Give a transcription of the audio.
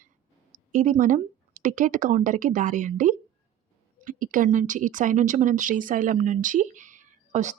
ఇది మనం టికెట్ కౌంటర్కి దారి అండి. ఇక్కడ నుంచి ఇటు సైడ్ నుంచి మనం శ్రీశైలం నుంచి.